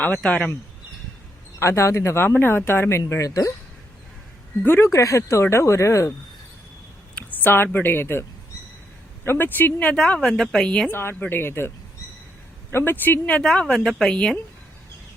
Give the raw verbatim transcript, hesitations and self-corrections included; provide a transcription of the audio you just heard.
அவதாரம், அதாவது இந்த வாமன அவதாரம் என்பது குரு கிரகத்தோட ஒரு சார்புடையது. ரொம்ப சின்னதா வந்த பையன் சார்புடையது. ரொம்ப சின்னதா வந்த பையன்.